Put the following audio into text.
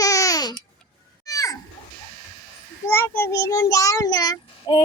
Balloon দাও না।